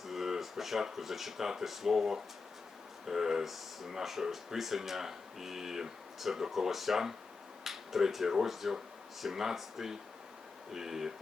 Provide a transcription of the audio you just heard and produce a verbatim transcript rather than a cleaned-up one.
Спочатку зачитати слово е, з нашого списання, і це до Колосян, третій розділ, сімнадцятий і